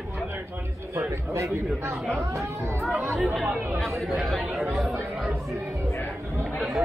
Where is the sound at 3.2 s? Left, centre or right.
Centre.